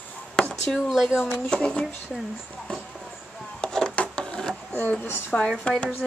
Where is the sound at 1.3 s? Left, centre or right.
Centre.